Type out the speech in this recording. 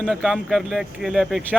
काम केल्यापेक्षा.